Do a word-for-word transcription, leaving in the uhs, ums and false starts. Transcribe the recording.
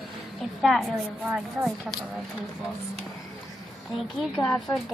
It's not really long, it's only a couple of pages. Thank you, God, for